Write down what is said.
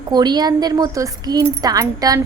কোরিয়ানদের মতো স্কিন টান টান।